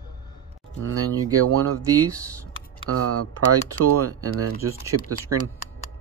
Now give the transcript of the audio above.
And then you get one of these pry tool, and then just chip the screen.